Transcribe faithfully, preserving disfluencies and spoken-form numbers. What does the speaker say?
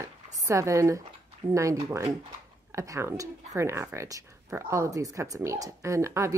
seven ninety-one a pound for an average for all of these cuts of meat. And obviously,